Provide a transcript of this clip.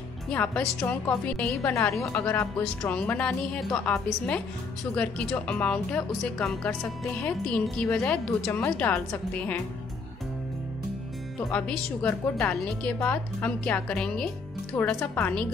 यहाँ पर strong coffee नहीं बना रही हूँ, अगर आपको स्ट्रॉन्ग बनानी है तो आप इसमें शुगर की जो अमाउंट है उसे कम कर सकते हैं, 3 की बजाय 2 चम्मच डाल सकते हैं। तो अभी शुगर को डालने के बाद हम क्या करेंगे, थोड़ा सा पानी।